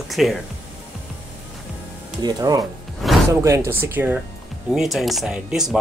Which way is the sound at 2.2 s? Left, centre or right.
Centre.